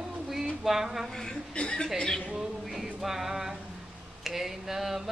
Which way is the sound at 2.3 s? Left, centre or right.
Centre.